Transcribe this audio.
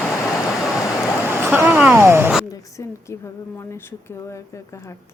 দেখছেন কিভাবে মনে সুখে ও একা একা হাঁটতে।